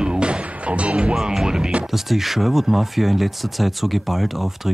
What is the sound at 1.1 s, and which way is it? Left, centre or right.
Music, centre.